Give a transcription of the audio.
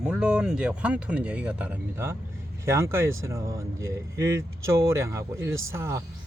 물론 이제 황토는 얘기가 다릅니다. 해안가에서는 이제 1조량하고 14.